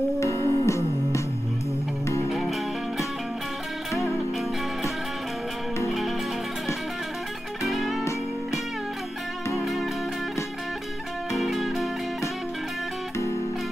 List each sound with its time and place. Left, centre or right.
0.2 s music: left
2.2 s music: centre
7.6 s music: centre
9.6 s music: centre
11.3 s music: centre